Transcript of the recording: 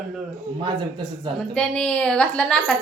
लोळून. माझं बी तसंच मग झालं. त्याने घातला नाकात.